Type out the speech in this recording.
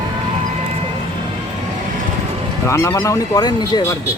রান্না বান্না উনি করেন নিজে বাড়িতে?